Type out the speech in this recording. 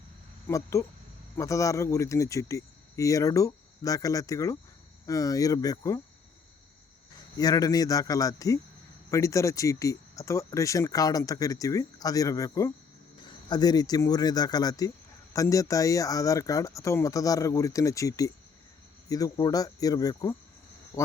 ಮತ್ತು ಮತದಾರರ ಗುರುತಿನ ಚೀಟಿ, ಈ ಎರಡು ದಾಖಲಾತಿಗಳು ಇರಬೇಕು. ಎರಡನೇ ದಾಖಲಾತಿ ಪಡಿತರ ಚೀಟಿ ಅಥವಾ ರೇಷನ್ ಕಾರ್ಡ್ ಅಂತ ಕರಿತೀವಿ, ಅದಿರಬೇಕು. ಅದೇ ರೀತಿ ಮೂರನೇ ದಾಖಲಾತಿ ತಂದೆ ತಾಯಿಯ ಆಧಾರ್ ಕಾರ್ಡ್ ಅಥವಾ ಮತದಾರರ ಗುರುತಿನ ಚೀಟಿ, ಇದು ಕೂಡ ಇರಬೇಕು.